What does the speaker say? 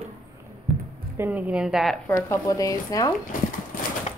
Been needing that for a couple of days now.